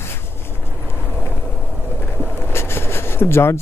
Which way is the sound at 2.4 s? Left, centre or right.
Left.